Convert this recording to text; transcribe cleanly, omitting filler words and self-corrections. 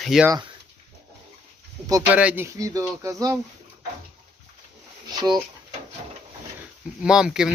Я у попередніх відео казав, що мамки в